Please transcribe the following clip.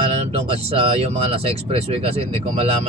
Ano doon kasi sa yung mga nasa expressway kasi hindi ko malaman.